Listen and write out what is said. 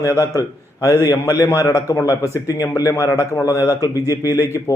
നേതാക്കൾ, അതായത് MLA-മാരടക്കമുള്ള, ഇപ്പോൾ സിറ്റിംഗ് MLA-മാരടക്കമുള്ള നേതാക്കൾ BJPയിലേക്ക്.